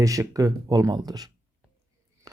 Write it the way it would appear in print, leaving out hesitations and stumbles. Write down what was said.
şıkkı olmalıdır.